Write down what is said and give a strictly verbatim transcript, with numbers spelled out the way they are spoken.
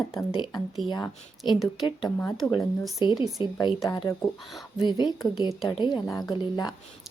ತಂದೆ ಅಂತೀಯಾ ಎಂದು ಕೆಟ್ಟ ಮಾತುಗಳನ್ನು ಸೇರಿಸಿ ಬೈದ ರಘು. ವಿವೇಕ್ಗೆ ತಡೆಯಲಾಗಲಿಲ್ಲ.